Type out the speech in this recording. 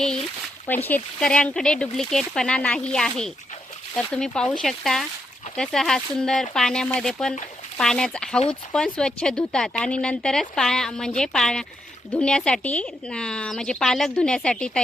येईल, पण शेतकऱ्यांकडे डुप्लिकेटपणा नाही आहे. तर तुम्ही पाहू शकता कसं हा सुंदर पाण्यामध्ये पण पाण्याचा हौद पण स्वच्छ धुतात आणि नंतरच म्हणजे धुण्यासाठी, म्हणजे पालक धुण्यासाठी.